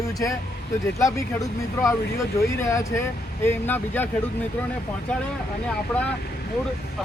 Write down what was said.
છે. તો જેટલા બી ખેડૂત મિત્રો આ વિડીયો જોઈ રહ્યા છે એ એમના બીજા ખેડૂત મિત્રોને પહોંચાડે અને આપણા મૂળ.